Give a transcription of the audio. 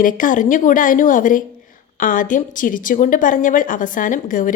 നിനക്കറിഞ്ഞുകൂടാ അനു അവരെ. ആദ്യം ചിരിച്ചുകൊണ്ട് പറഞ്ഞവൾ അവസാനം.